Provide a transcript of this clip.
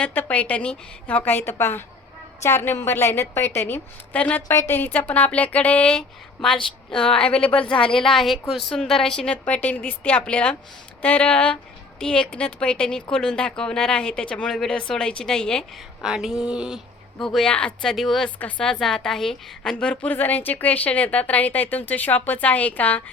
नथ पैठणी हो का इथं पहा, 4 नंबरला आहे नथ पैठणी. तर नथ पैठणीचा पण आपल्याकडे माल अवेलेबल झालेला आहे. खूप सुंदर अशी नथ पैठणी दिसते आपल्याला. तर ती एक नथ पैठणी खोलून दाखवणार आहे, त्याच्यामुळे व्हिडिओ सोडायची नाही आहे. आणि बघूया आजचा दिवस कसा जात आहे. आणि भरपूर जणांचे क्वेश्चन येतात, राणीताई तुमचं शॉपच आहे का?